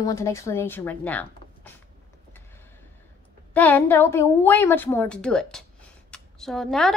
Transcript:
Want an explanation right now. Then there will be way much more to do it. So now